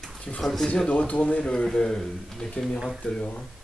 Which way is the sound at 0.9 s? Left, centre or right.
Left.